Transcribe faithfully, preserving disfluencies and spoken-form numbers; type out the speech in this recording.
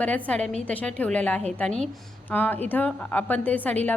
बऱ्याच साड्या मी तशा ठेवलेल्या आहेत आणि इथं आपण ते साडीला.